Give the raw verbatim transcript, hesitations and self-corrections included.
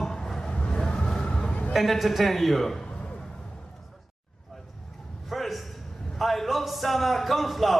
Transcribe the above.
And entertain you. First, I love summer cornflower.